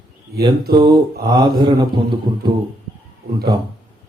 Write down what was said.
ఎంతో ఆదరణ పొందుకుంటూ ఉంటాం.